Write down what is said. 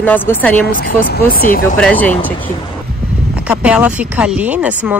Nós gostaríamos que fosse possível pra gente aqui. A capela fica ali, nesse